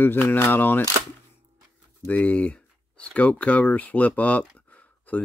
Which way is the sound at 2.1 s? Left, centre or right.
Left.